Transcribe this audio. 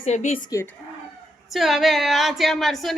છે બિસ્કિટ. જો હવે આજે અમારે.